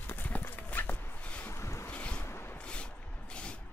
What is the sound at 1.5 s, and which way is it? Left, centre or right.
Boat, left.